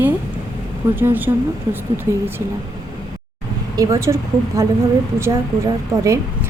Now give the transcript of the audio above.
পুজোর জন্য প্রস্তুত হয়ে গেছিলাম। এবছর খুব ভালোভাবে পূজা করার পরে।